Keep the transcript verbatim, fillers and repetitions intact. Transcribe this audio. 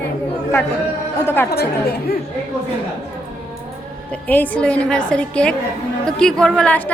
কাটো, ও তো কাটছে তো। তো এই ছিল অ্যানিভার্সারি কেক। তো কি করবো লাস্টে।